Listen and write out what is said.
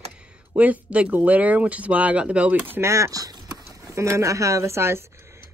with the glitter, which is why I got the bell boots to match. And then I have a size